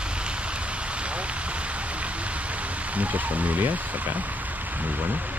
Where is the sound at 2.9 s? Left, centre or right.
Right.